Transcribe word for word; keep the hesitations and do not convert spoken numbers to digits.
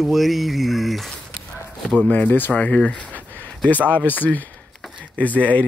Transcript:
What it is. But man, this right here, this obviously is the eighty.